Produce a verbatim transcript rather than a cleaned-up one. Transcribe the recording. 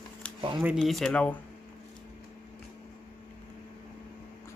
ของไม่ดีเสียเรา